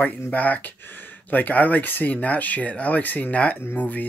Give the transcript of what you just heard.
Fighting back. Like, I like seeing that shit. I like seeing that in movies.